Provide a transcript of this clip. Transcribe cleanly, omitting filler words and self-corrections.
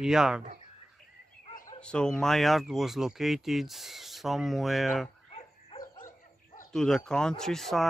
Yard. So my yard was located somewhere to the countryside.